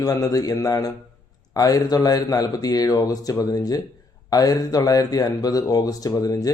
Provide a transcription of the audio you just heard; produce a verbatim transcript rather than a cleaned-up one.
വന്നത് എന്നാണ്? ആയിരത്തി തൊള്ളായിരത്തി നാൽപ്പത്തി ഏഴ് ഓഗസ്റ്റ് പതിനഞ്ച്, ആയിരത്തി തൊള്ളായിരത്തി അൻപത് ഓഗസ്റ്റ് പതിനഞ്ച്.